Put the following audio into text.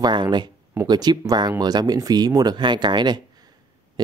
Vàng này, một cái chip vàng mở ra miễn phí, mua được hai cái này.